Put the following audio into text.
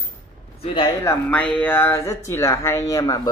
Dưới đáy là may rất chi là hay anh em ạ.